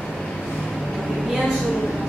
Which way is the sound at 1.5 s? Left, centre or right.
Centre.